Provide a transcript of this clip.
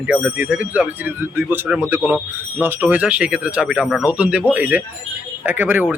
আমরা দিয়ে থাকি। চাবি যদি 2 বছরের মধ্যে কোনো নষ্ট হয়ে যায়, সেই ক্ষেত্রে চাবিটা আমরা নতুন দেবো। এই যে একেবারে।